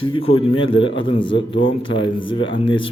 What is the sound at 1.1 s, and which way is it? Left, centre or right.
A man's voice, left.